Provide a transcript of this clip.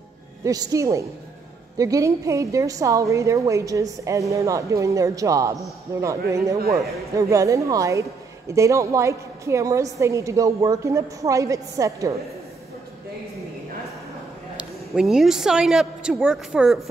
They're stealing. They're getting paid their salary, their wages, and they're not doing their job. They're not doing their work. They're run and hide. They don't like cameras. They need to go work in the private sector. When you sign up to work for